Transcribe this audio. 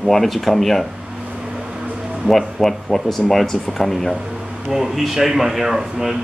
Why did you come here? What was the motive for coming here? Well, he shaved my hair off.